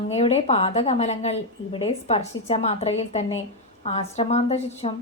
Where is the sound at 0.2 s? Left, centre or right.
Left.